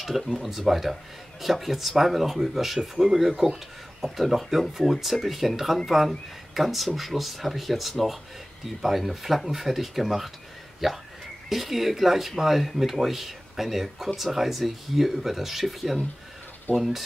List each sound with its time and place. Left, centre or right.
0.0 s speech: centre